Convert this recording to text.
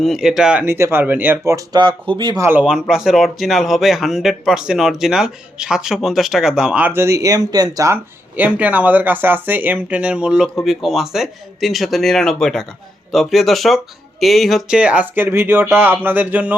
এটা নিতে পারবেন। এয়ারপডসটা খুবই ভালো, ওয়ানপ্লাসের অরিজিনাল হবে, 100% অরিজিনাল, 750 টাকা দাম। আর যদি M10 চান, M10 আমাদের কাছে আছে, M10-এর মূল্য খুবই কম আছে, 399 টাকা। তো প্রিয় দর্শক, এই হচ্ছে আজকের ভিডিওটা আপনাদের জন্য।